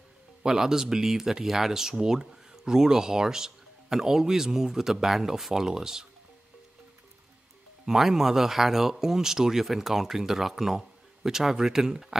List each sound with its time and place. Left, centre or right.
0.4 s speech: centre
7.8 s speech: centre